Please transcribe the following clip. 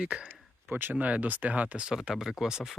Починає достигати сорт абрикоса.